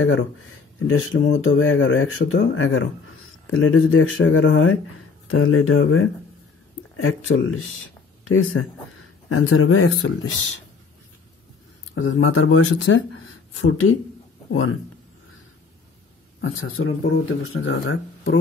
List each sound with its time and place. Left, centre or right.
0.0 s speech: left
8.6 s speech: left
11.9 s speech: left
16.3 s speech: left